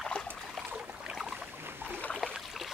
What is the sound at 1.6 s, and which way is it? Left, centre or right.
Boat, right.